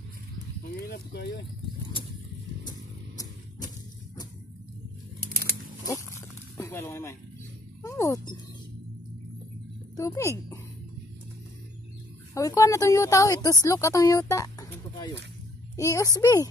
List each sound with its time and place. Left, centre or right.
0.9 s speech: left
6.5 s speech: centre
7.8 s a sound: centre
9.9 s speech: centre
12.4 s speech: centre